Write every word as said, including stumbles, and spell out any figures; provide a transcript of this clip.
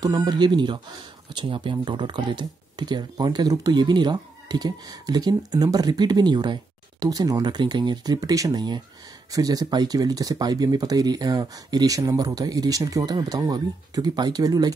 तो नंबर ये भी नहीं रहा। अच्छा यहाँ पे हम डॉट डॉट कर देते हैं, ठीक है, पॉइंट के बाद रुक तो ये भी नहीं रहा, ठीक है, लेकिन नंबर रिपीट भी नहीं हो रहा है, तो उसे नॉन रिकरिंग कहेंगे, रिपीटेशन नहीं है। फिर जैसे पाई की वैल्यू, जैसे पाई भी हमें पता है इरेशनल नंबर होता है। इरेशनल क्यों होता है मैं बताऊंगा अभी, क्योंकि पाई की वैल्यू लाइक।